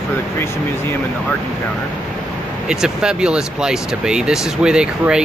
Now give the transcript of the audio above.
For the Creation Museum and the Ark Encounter. It's a fabulous place to be. This is where they create